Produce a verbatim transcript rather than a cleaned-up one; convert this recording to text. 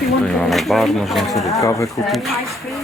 Tutaj mamy bar, można sobie kawę kupić.